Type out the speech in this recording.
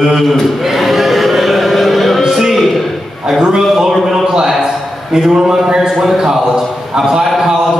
You see, I grew up lower middle class. Neither one of my parents went to college. I applied to college.